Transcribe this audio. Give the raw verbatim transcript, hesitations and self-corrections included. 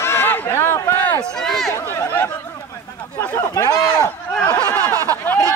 Ya, pas. Ya.